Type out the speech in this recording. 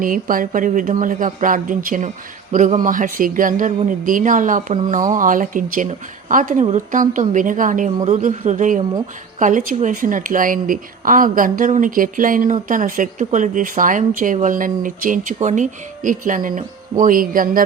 పరిపరి విధములుగా ప్రార్థించెను. భృగు మహర్షి గంధర్వుని దీనాలాపనమును ఆలకించెను. అతని వృత్తాంతం వినగానే మృదు హృదయము కలచివేసినట్లు అయింది. ఆ గంధర్వునికి ఎట్లయినను తన శక్తి కొలది సాయం చేయవలనని నిశ్చయించుకొని ఇట్లనెను: ఓయి.